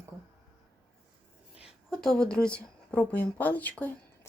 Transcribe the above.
Готово, друзі. Пробуємо паличкою.